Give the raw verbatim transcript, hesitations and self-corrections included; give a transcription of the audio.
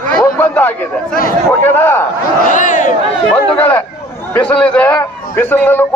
ಒಪ್ಪಂದ ಆಗಿದೆ. ಓಕೆನಾ ಬಂಧುಗಳೇ? ಬಿಸಿಲಿದೆ, ಬಿಸಿಲಿನಲ್ಲೂ.